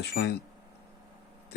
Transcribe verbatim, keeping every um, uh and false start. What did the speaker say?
Şu an.